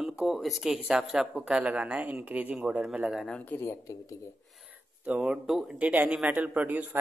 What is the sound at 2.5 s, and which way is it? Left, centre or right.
Speech, centre.